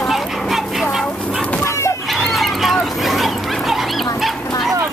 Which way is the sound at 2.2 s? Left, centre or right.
Centre.